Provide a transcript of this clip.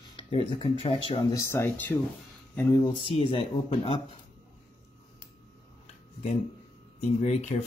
There is a contracture on this side too, and we will see as I open up, again, being very careful.